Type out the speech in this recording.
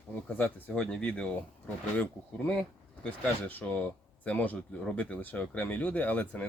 Показати сьогодні відео про прививку хурми. Хтось каже, що це можуть робити лише окремі люди, але це не